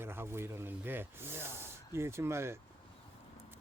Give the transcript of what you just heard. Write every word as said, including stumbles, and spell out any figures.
하고 이러는데 이게 정말.